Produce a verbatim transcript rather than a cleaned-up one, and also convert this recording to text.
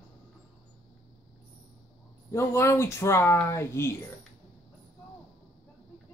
You know, why don't we try here?